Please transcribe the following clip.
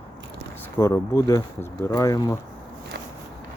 Скоро буде, збираємо.